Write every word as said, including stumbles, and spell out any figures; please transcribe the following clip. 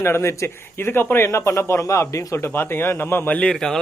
நடந்துருச்சு. இதுக்கப்புறம் என்ன பண்ண போறோம் அப்படின்னு சொல்லிட்டு பார்த்தீங்கன்னா, நம்ம மல்லி இருக்காங்க.